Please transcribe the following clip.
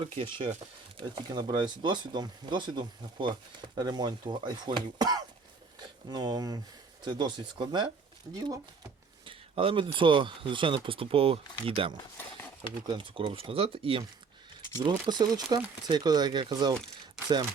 Я ще тільки набираюся досвіду по ремонту айфонів. Ну, це досить складне діло. Але ми до цього, звичайно, поступово дійдемо. Так, відкладемо цю коробочку назад. І друга посилочка, це, як я казав, це.